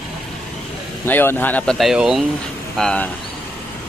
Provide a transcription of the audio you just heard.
Ngayon, hanap na tayong